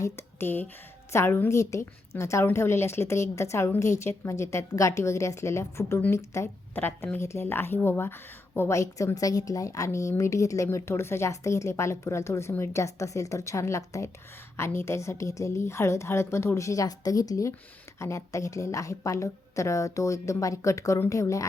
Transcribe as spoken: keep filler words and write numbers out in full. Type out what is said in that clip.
आहेत ते चाळून घेते. चाळून ठेवलेले असले तरी एकदा चाळून घ्यायचे आहेत, म्हणजे त्यात गाठी वगैरे असलेल्या फुटून निघत आहेत. तर आत्ता मी घेतलेला आहे ओवा. ओवा एक चमचा घेतला आहे आणि मीठ घेतलं आहे. मीठ थोडंसं जास्त घेतलं आहे, पालक पुलावला थोडंसं मीठ जास्त असेल तर छान लागत आहेत. आणि त्याच्यासाठी घेतलेली हळद, हळद पण थोडीशी जास्त घेतली आहे. आणि आत्ता घेतलेला आहे पालक, तर तो एकदम बारीक कट करून ठेवला आहे.